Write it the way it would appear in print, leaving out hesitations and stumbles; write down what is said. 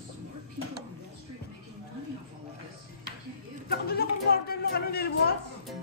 Saka doon ako order ng ano ni Boss.